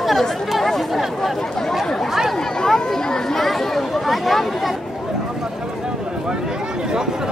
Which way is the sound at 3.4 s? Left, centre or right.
Centre.